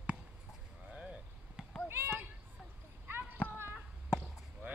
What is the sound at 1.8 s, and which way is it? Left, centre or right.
Basketball bounce, right.